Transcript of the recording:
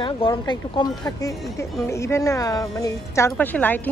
গরমটা একটু কম থাকে, ইভেন মানে চারপাশে লাইটিং।